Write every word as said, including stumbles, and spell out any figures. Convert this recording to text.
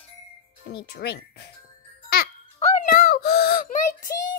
Let me drink. Ah, oh no! My tea.